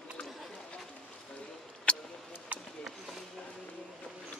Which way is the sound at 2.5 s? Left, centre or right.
Right.